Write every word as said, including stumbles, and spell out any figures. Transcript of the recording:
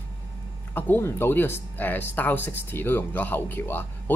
啊，估唔到呢個誒 Style Sixty 都用咗後橋啊！好。